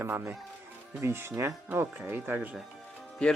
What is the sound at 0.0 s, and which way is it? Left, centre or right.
Speech, right.